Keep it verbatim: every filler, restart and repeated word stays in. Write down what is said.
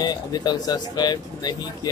अभी तक सब्सक्राइब नहीं किया।